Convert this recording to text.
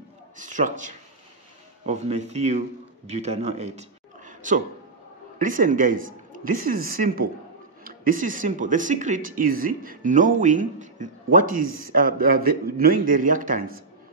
Structure of methyl butanoate. So listen guys, this is simple. This is simple. The secret is knowing what is knowing the reactants.